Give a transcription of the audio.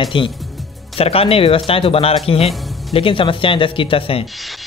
थीं। सरकार ने व्यवस्थाएं तो बना रखी हैं, लेकिन समस्याएं 10 की 10 हैं।